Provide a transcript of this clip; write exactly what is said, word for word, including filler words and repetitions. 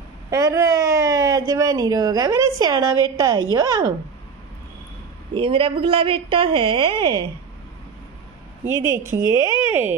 अरे जवानी रोगा मेरा सियाना बेटा यो, ये मेरा बुगला बेटा है, ये देखिए।